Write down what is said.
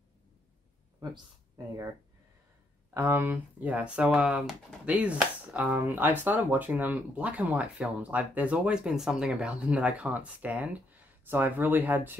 Whoops, there you go. Yeah, so, these, I've started watching them, black and white films. There's always been something about them that I can't stand, so I've really had to